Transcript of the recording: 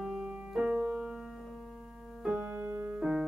(no speech)